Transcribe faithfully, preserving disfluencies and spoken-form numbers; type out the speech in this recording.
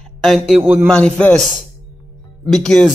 And it would manifest because